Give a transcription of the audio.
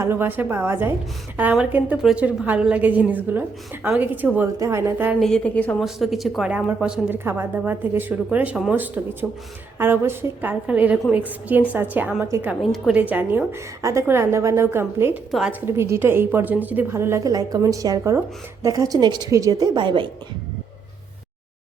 ভালোবাসা পাওয়া যায়। আর আমার কিন্তু প্রচুর ভালো লাগে জিনিসগুলো, আমাকে কিছু বলতে হয় না, তারা নিজে থেকে সমস্ত কিছু করে, আমার পছন্দের খাবার দাবার থেকে শুরু করে সমস্ত কিছু। আর অবশ্যই কার কার এরকম এক্সপিরিয়েন্স আছে আমাকে কমেন্ট করে জানিও। আর দেখো রান্নাবান্নাও কমপ্লিট। তো আজকের ভিডিওটা এই পর্যন্ত। যদি ভালো লাগে like comment share করো। দেখা হচ্ছে নেক্সট ভিডিওতে। Bye bye.